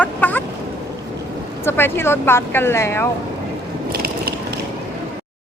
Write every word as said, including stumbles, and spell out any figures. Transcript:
รถบัส จะไปที่รถบัสกันแล้ว